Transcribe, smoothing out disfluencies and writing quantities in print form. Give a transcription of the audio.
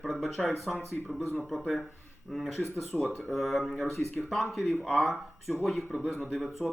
Передбачають санкції приблизно проти 600 російських танкерів, а всього їх приблизно 900.